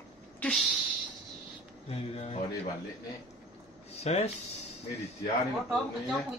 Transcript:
Dus. Oh, ini balik nih. Ses. Ini di dia nih, oh, nih.